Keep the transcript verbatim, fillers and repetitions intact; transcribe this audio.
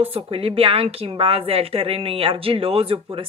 O quelli bianchi in base ai terreni argillosi oppure.